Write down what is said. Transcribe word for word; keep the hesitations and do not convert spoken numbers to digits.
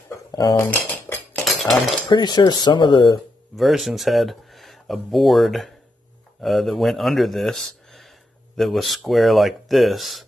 Um, I'm pretty sure some of the versions had a board uh, that went under this that was square like this.